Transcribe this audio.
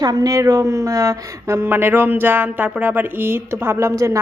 সামনে মানে রমজান, তারপরে আবার ঈদ, তো ভাবলাম যে না।